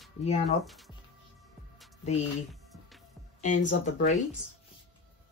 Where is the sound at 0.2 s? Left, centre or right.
Centre.